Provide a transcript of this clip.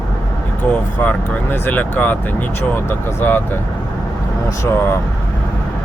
Нікого в Харкові, не залякати, нічого доказати. Тому що.